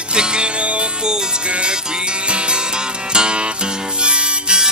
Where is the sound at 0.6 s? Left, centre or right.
Right.